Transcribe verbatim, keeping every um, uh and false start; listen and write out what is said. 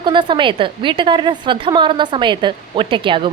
സമയത്ത്, വീട്ടുകാരുടെ ശ്രദ്ധ മാറുന്ന സമയത്ത് ഒറ്റയ്ക്കാകും.